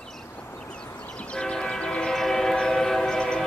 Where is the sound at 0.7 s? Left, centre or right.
Centre.